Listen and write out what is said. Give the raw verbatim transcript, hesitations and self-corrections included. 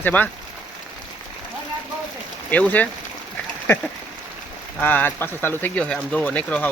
છે બા, એવું છે? હા, આજ પાછો ચાલુ થઈ ગયો છે. આમ જોવો, નેકરો હાવ.